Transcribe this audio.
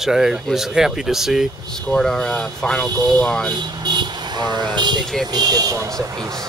I was happy to see. Scored our final goal on our state championship on set piece.